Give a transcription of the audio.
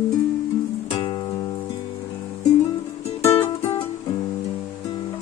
(no speech)